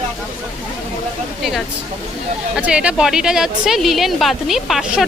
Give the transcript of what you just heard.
ঠিক আছে। আচ্ছা, এটা বডিটা যাচ্ছে লিলেন বাঁধনি, 500।